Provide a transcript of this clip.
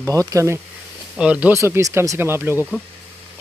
बहुत कम है और 200 पीस कम से कम आप लोगों को।